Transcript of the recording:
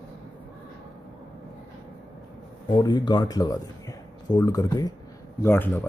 और ये गांठ लगा देनी है, फोल्ड करके गांठ लगा।